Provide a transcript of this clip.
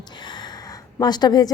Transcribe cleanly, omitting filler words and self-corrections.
মাছটা ভেজে।